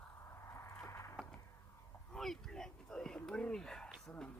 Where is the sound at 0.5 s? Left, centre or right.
Left.